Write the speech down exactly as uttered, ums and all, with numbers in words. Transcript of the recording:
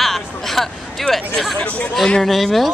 Do it. And your name is?